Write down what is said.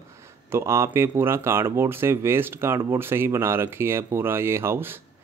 तो आप ये पूरा कार्डबोर्ड से, वेस्ट कार्डबोर्ड से ही बना रखी है पूरा ये हाउस।